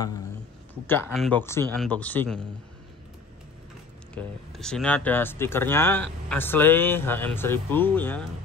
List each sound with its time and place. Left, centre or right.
0.8 s speech: centre
4.1 s speech: centre